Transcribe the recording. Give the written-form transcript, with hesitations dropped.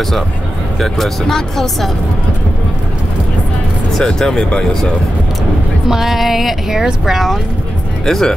Close up. Get closer. Not close up. So tell me about yourself. My hair is brown. Is it?